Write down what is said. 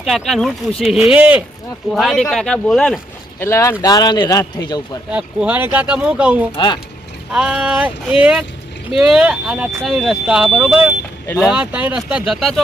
કાકા હું પૂછી હી, કુહાડી કાકા બોલે ને એટલે આ ડારાને રાત થઈ જવું પડે. આ કુહાડી કાકા, હું કહું? હા. આ એક, બે અને ત્રણ રસ્તા, બરોબર? એટલે? આ ત્રણ રસ્તા જતા.